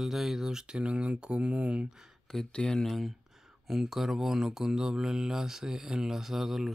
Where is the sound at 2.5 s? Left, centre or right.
Left.